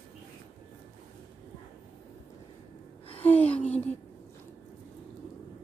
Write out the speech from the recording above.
Ay, ang init.